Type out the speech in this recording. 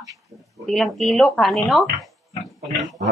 Ilang kilo ka ni no?